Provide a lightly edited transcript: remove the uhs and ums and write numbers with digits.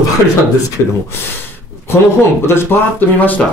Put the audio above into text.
ばかりなんですけれども、この本、私パーッと見ました。